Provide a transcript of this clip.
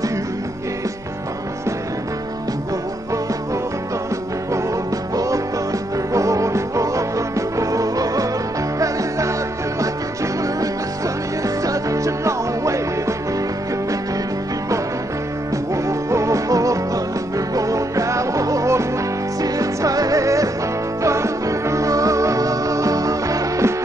Suitcase, promised land. Oh, oh, oh, Thunder Road, oh, Thunder Road, oh, Thunder Road. Have you love feel like a killer in the sun? It's such a long way, but you can make it if you want. Oh, oh, oh, Thunder Road, grab hold, sit tight, Thunder Road.